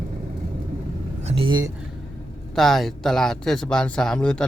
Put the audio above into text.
อันนี้ ใต้ตลาดเทศบาล3หรือต